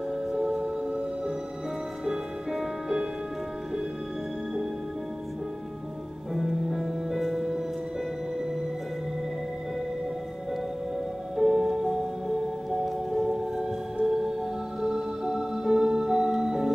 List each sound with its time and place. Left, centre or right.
0.4 s music: right
6.3 s music: centre
11.3 s music: centre